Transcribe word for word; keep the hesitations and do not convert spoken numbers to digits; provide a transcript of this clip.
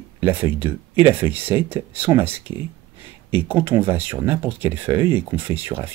La feuille deux et la feuille sept sont masquées. Et quand on va sur n'importe quelle feuille et qu'on fait sur